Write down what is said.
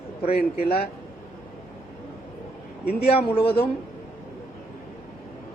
துறையின் கீழே இந்தியா முழுவதும்.